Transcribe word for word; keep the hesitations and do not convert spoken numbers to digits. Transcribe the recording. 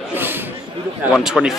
one twenty.